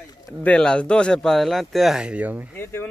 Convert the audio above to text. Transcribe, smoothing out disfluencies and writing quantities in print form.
De las 12 para adelante, ay Dios mío.